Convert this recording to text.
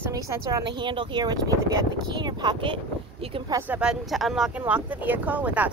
Proximity sensor on the handle here, which means if you have the key in your pocket, you can press that button to unlock and lock the vehicle without